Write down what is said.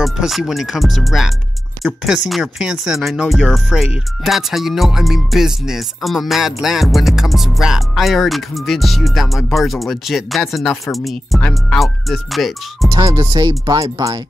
A pussy when it comes to rap. You're pissing your pants and I know you're afraid. That's how you know I mean business. I'm a mad lad when it comes to rap. I already convinced you that my bars are legit. That's enough for me. I'm out this bitch. Time to say bye-bye.